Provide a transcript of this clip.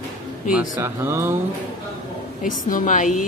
Isso. Macarrão. Esse no maíz.